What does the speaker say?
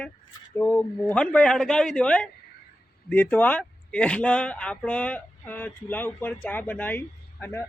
તો મોહનભાઈ હળગાવી દો હે દેતવા, એટલે આપણે ચૂલા ઉપર ચા બનાવી અને.